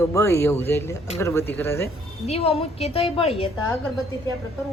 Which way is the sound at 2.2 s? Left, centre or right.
Centre.